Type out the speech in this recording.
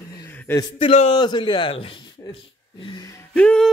Estilo Zulian.